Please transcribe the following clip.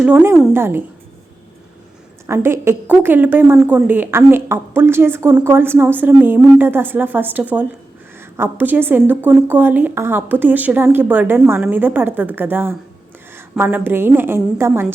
లోనే ఉండాలి. అంటే ఎక్కువకి వెళ్ళిపోయామనుకోండి, అన్ని అప్పులు చేసి కొనుక్కోవాల్సిన అవసరం ఏముంటుంది అసలు? First of all అప్పు చేసి ఎందుకు కొనుక్కోవాలి? ఆ అప్పు తీర్చడానికి బర్డెన్ మన మీదే పడుతుంది కదా. మన బ్రెయిన్ ఎంత మంచి.